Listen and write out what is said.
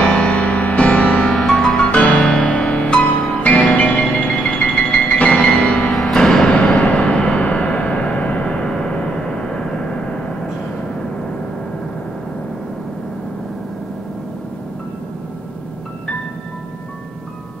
(no speech)